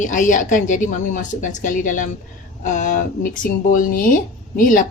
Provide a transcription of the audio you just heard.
Ayak kan, jadi Mami masukkan sekali dalam mixing bowl ni. Ni.